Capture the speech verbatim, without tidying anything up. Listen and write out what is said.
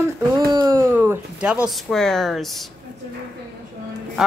Ooh, double squares. That's everything.